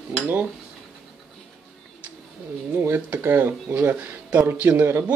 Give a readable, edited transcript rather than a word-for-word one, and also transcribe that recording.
Но, ну, это такая уже та рутинная работа.